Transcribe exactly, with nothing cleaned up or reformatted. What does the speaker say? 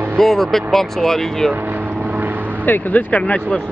Go over big bumps a lot easier. Hey, because it's got a nice little.